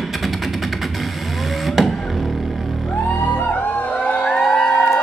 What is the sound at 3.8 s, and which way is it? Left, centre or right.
Music, left.